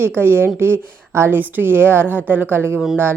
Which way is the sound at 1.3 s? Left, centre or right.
Right.